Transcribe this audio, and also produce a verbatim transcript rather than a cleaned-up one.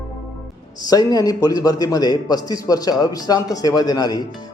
सैन्य आणि पोलीस भरतीमध्ये पस्तीस वर्ष अविश्रांत सेवा देणारी.